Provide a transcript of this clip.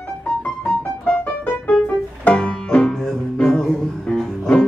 I'll never know. I'll